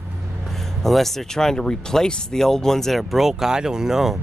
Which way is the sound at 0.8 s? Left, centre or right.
Centre.